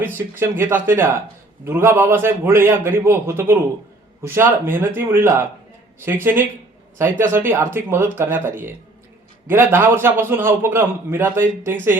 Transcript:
शिक्षण घेत असलेल्या दुर्गा बाबासाहेब घोळे या गरीब व होतकरू हुशार मेहनती मुलीला शैक्षणिक साहित्यासाठी आर्थिक मदत करण्यात आली आहे. गेल्या 10 वर्षापासून हा उपक्रम मीराताई टेंगसे.